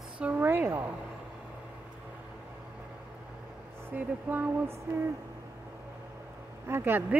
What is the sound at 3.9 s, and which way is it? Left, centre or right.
Music, right.